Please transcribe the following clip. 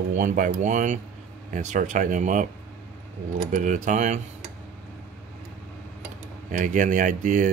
One by one and start tightening them up a little bit at a time. And again, the idea